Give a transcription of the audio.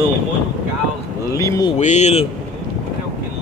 Limoeiro.